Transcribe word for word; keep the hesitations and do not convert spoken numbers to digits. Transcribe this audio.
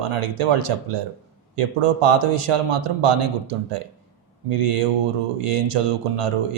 అని అడిగితే వాళ్ళు చెప్పలేరు. ఎప్పుడో పాత విషయాలు మాత్రం బాగానే గుర్తుంటాయి. మీది ఏ ఊరు, ఏం చదువుకున్నారు?